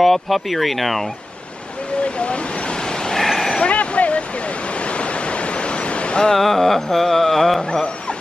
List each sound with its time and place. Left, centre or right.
0.0 s speech: centre
2.0 s waves: left; by 3.5 s centre
3.7 s waterfall: left
4.7 s a sound: left
6.3 s carnatic music: centre